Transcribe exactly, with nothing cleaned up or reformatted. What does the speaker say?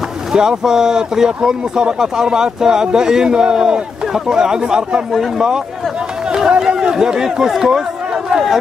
تعرف ترياتلون مسابقة أربعة عدائين حطوا عندهم أرقام مهمة. نبيل كوسكوس.